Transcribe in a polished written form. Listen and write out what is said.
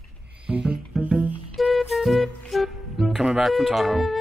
Coming back from Tahoe.